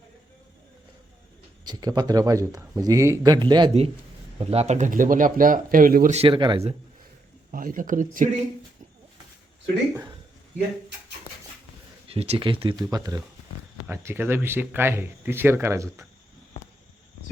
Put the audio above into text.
चिक्या पत्र्या पाहिजे होता. म्हणजे ही घडले आधी, म्हटलं आता घडले म्हणजे आपल्या फॅमिलीवर शेअर करायचं. आईला खरंच चिक सुडी सुडी ये. शिव चिक्या येतो येतोय पत्र्यावर आणि चिक्याचा विषय काय आहे ते शेअर करायचं होतं.